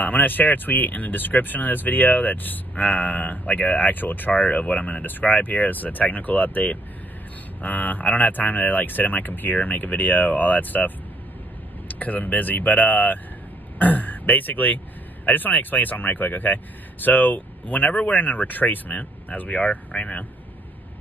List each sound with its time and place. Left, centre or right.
0.0 s speech: left
12.0 s speech: left